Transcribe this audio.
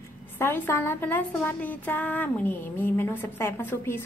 สาวอีสานลาวไทยแลนด์ สวัสดีจ้า มื้อนี้มีเมนูแซ่บๆ มาสู่พี่